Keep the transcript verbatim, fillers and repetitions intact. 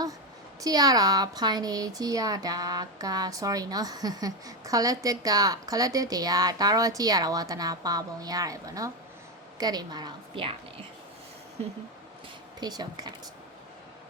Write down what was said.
ကြည့်ရတာဖိုင်နေကြည့်ရတာက sorry နော် collective က collective တွေကတာတော့ကြည့်ရတာဝါသနာပါပုံရတယ်ပေါ့နော်ကတ်တွေမှာတော့ပြနေ Page of Cups.